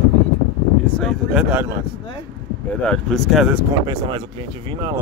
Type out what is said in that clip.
Vídeo. Isso aí, verdade, Max. Né? Verdade. Por isso que às vezes compensa mais o cliente vir na loja.